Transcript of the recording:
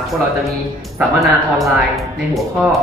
พวกเราจะมีสัมมนาออนไลน์ในหัวข้อ